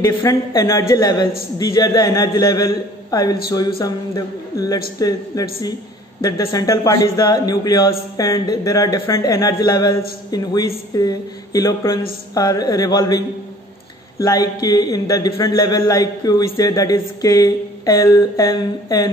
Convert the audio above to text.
Different energy levels. These are the energy level. I will show you some. Let's see that the central part is the nucleus, and there are different energy levels in which electrons are revolving. Like in the different level, like we say that is K, L, M, N.